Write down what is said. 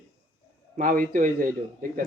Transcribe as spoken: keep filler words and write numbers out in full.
মা ওই তো ওই যে এইটো দেখতে।